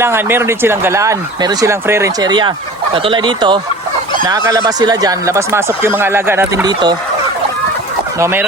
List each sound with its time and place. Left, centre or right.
0.0 s speech: centre
8.2 s speech: centre